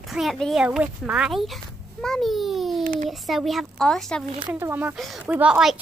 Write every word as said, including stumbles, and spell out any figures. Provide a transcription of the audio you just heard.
Plant video with my mommy. So we have all the stuff. We just went to Walmart. We bought like